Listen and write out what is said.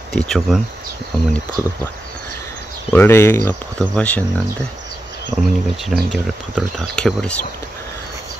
뒤쪽은 어머니 포도밭. 원래 여기가 포도밭이었는데 어머니가 지난 겨울에 포도를 다 캐버렸습니다.